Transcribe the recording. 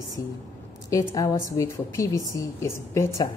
8 hours wait for PVC is better.